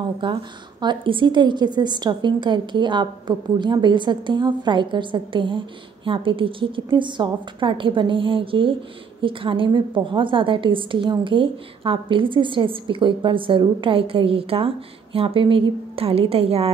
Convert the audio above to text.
होगा। और इसी तरीके से स्टफिंग करके आप पूड़ियाँ बेल सकते हैं और फ्राई कर सकते हैं। यहाँ पे देखिए कितने सॉफ्ट पराठे बने हैं। ये खाने में बहुत ज़्यादा टेस्टी होंगे। आप प्लीज़ इस रेसिपी को एक बार ज़रूर ट्राई करिएगा। यहाँ पे मेरी थाली तैयार।